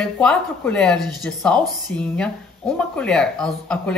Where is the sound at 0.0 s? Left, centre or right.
Centre.